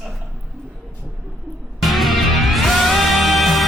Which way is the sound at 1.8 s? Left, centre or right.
Centre.